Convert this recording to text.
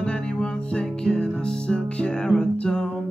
Anyone thinking I still care, I don't.